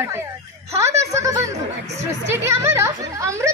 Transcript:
ଅଟେ। ହଁ ଦର୍ଶକ ବନ୍ଧୁ, ସୃଷ୍ଟିଟି ଆମର ଅମୃତ।